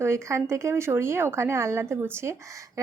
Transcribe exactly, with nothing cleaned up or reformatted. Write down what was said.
তো এখান থেকে আমি সরিয়ে ওখানে আলনাতে গুছিয়ে।